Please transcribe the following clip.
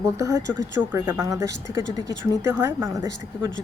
বলতে হয় চোখে চোখ রেখে, বাংলাদেশ থেকে যদি কিছু নিতে হয়, বাংলাদেশ থেকে।